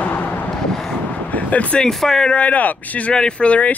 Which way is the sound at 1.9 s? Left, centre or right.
Centre.